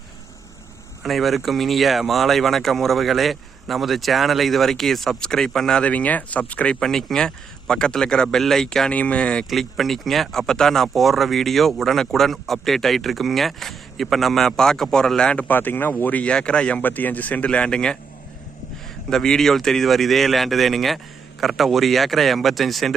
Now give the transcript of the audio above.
அனைவருக்கும் இனிய மாலை வணக்கம் உறவுகளே. நமது சேனலை இது வரைக்கும் சப்ஸ்கிரைப் பண்ணாதவங்க சப்ஸ்கிரைப் பண்ணிக்கங்க. பக்கத்தில் இருக்கிற பெல் ஐக்கானையும் கிளிக் பண்ணிக்கங்க. அப்போ தான் நான் போடுற வீடியோ உடனுக்குடன் அப்டேட் ஆகிட்டு இருக்குங்க. இப்போ நம்ம பார்க்க போகிற லேண்டு பார்த்தீங்கன்னா 1 ஏக்கரா 85 சென்ட் லேண்டுங்க. இந்த வீடியோவில் தெரியுது வர இதே லேண்டு தானுங்க. கரெக்டாக 1 ஏக்கரா 85 சென்ட்.